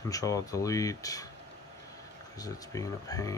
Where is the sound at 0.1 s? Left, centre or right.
Centre.